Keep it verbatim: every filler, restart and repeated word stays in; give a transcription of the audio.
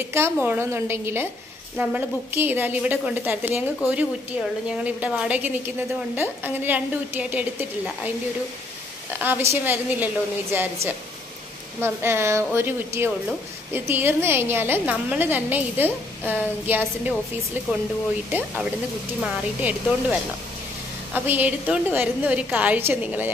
എടുക്കാൻ പോകണമെന്നുണ്ടെങ്കിൽ നമ്മൾ ബുക്ക് ചെയ്താൽ ഇവിടെ കൊണ്ട് തരത്തില്ല. ഞങ്ങൾക്ക് ഒരു കുറ്റിയേ ഉള്ളൂ. ഞങ്ങളിവിടെ വാടകയ്ക്ക് നിൽക്കുന്നത് കൊണ്ട് അങ്ങനെ രണ്ട് കുറ്റിയായിട്ട് എടുത്തിട്ടില്ല, അതിന്റെ ഒരു ആവശ്യം വരുന്നില്ലല്ലോ എന്ന് വിചാരിച്ച്. അപ്പം ഒരു കുറ്റിയേ ഉള്ളൂ. ഇത് തീർന്നു കഴിഞ്ഞാൽ നമ്മൾ തന്നെ ഇത് ഗ്യാസിന്റെ ഓഫീസിൽ കൊണ്ടുപോയിട്ട് അവിടുന്ന് കുറ്റി മാറിയിട്ട് എടുത്തുകൊണ്ട് വരണം. അപ്പോൾ ഈ എടുത്തുകൊണ്ട് വരുന്ന ഒരു കാഴ്ച നിങ്ങളെ.